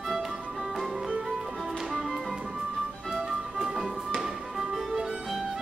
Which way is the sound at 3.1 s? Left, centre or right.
Centre.